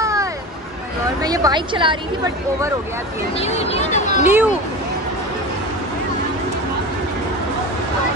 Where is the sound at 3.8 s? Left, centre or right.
Left.